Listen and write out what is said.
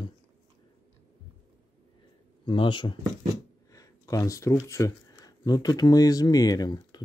Нашу конструкцию. Но тут мы измерим.